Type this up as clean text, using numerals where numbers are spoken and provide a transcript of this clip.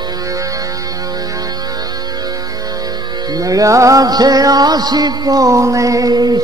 મળ્યા છે આશિકોને.